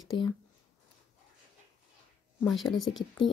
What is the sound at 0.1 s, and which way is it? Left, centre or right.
Speech, centre.